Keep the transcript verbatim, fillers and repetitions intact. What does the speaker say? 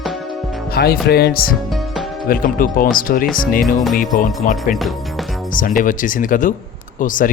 Hi friends, welcome to Pavan Stories. నేను మీ Pawan Kumar పెంటు. Sunday వచ్చేసింది కదూ, ఓ సరి.